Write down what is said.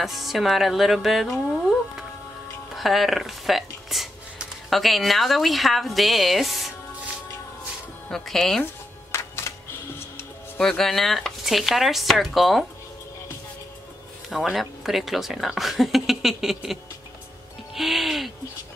Zoom out a little bit. Whoop. Perfect. Okay, now that we have this, okay, we're gonna take out our circle. I want to put it closer now.